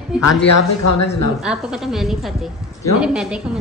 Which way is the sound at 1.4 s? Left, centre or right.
Centre.